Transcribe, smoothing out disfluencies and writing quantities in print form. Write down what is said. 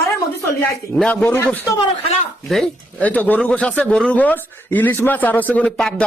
ঘরের মধ্যে চলে আইছে। না, গরুর গোশ। এত বড় খারাপ। দেই, এই তো গরুর গোশ আছে, গরুর গোশ, ইলিশ মাছ আর হচ্ছে কোনো পাবদা।